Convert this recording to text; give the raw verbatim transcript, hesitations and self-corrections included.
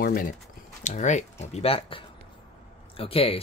More minute. All right, we'll be back. Okay.